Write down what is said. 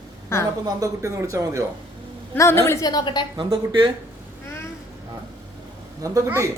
ഞാനപ്പൊ നന്ദക്കുട്ടി എന്ന് വിളിച്ചാ മതിയോ? എന്നാ ഒന്ന് വിളിച്ചേ നോക്കട്ടെ. നന്ദക്കുട്ടിയെ, നന്ദക്കുട്ടി.